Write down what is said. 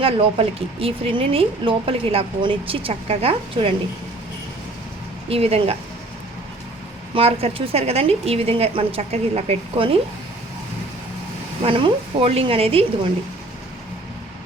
లోపలికి ఈ ఫ్రిల్ని లోపలికి ఇలా పోనిచ్చి చక్కగా చూడండి ఈ విధంగా మార్కర్ చూసారు కదండి. ఈ విధంగా మనం చక్కగా ఇలా పెట్టుకొని మనము ఫోల్డింగ్ అనేది ఇదిగోండి.